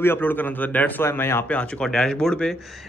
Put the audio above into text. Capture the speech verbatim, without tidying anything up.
भी अपलोड करना था, that's why मैं यहाँ पे आ चुका हूँ डैशबोर्ड पे।